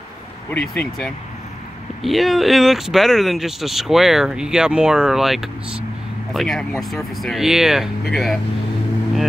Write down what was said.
What do you think, Tim? Yeah, it looks better than just a square. You got more like I think I have more surface area. Yeah. Look at that. Yeah.